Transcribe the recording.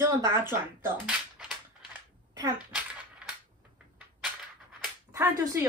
就能把它转动，看，它就是有。